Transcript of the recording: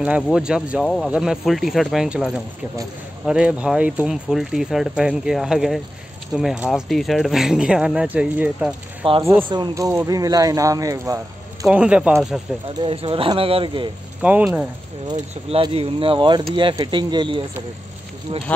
वो जब जाओ, अगर मैं full T shirt पहन चला जाऊँ उसके पास, अरे भाई तुम full T shirt पहन के आ गए, तुम्हें half T shirt पहन के आना चाहिए था। पार्षद से उनको वो भी मिला इनाम है एक बार। कौन से पार्षद से? अरे यशोदा नगर के। कौन है? वो शुक्ला जी, उनने अवार्ड दिया है फिटिंग के लिए सर।